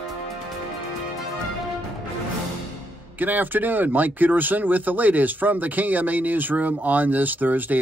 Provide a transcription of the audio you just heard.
Good afternoon, Mike Peterson with the latest from the KMA Newsroom on this Thursday